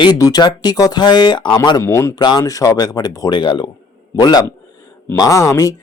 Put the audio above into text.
এই দু চারটি কথায় আমার মন প্রাণ সব একেবারে ভরে গেল। বললাম, মা, আমি